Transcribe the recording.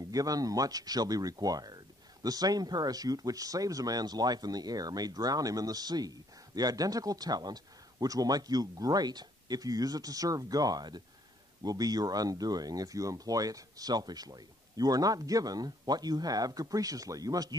Given, much shall be required. The same parachute which saves a man's life in the air may drown him in the sea. The identical talent which will make you great if you use it to serve God will be your undoing if you employ it selfishly. You are not given what you have capriciously. You must